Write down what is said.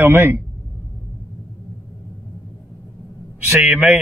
Me. See, you made